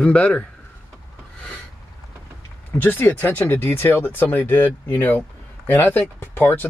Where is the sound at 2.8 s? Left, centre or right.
Left.